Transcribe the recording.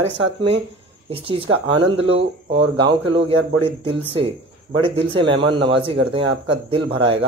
साथ में इस चीज़ का आनंद लो। और गांव के लोग यार बड़े दिल से मेहमान नवाजी करते हैं, आपका दिल भराएगा।